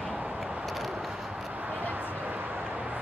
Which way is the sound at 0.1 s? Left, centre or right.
Right.